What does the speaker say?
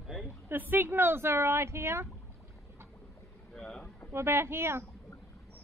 Hey? The signal's alright here. Yeah. What about here?